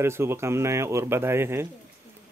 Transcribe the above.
शुभकामनाएं और बधाई हैं।